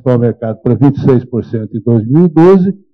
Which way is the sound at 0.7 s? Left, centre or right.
Right.